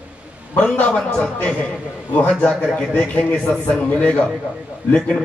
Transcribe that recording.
वृंदावन चलते हैं, वहां जाकर के देखेंगे सत्संग मिलेगा। लेकिन।